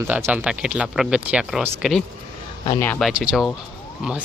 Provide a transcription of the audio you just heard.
ચાલતા ચાલતા કેટલા પગથિયા ક્રોસ કરી અને આ બાજુ જો મસ્ત.